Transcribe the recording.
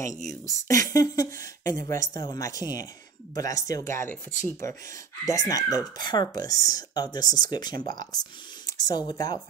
Use. And the rest of them I can't, but I still got it for cheaper. That's not the purpose of the subscription box. So without